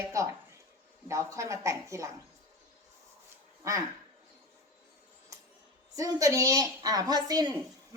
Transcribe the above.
ก่อน เดี๋ยวค่อยมาแต่งทีหลัง ซึ่งตัวนี้ผ้าซิ่น